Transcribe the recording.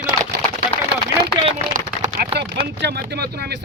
सरकारला विनंती आहे. म्हणून आता बंदच्या माध्यमातून आम्ही.